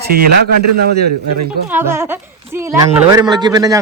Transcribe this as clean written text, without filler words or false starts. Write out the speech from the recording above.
ശീലാക്കാണ്ടിരുന്നാ മതി അവര്. ഇറങ്ങിക്കോ. ഞങ്ങള് വരുമ്പോഴേക്ക് പിന്നെ.